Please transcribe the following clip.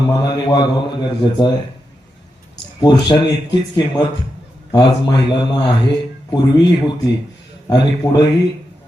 सन्मानाने वागवणं गरजेचं आहे. पुरुषांनी इतकीच किंमत आज महिलांना आहे, पूर्वीही होती आणि पुढेही.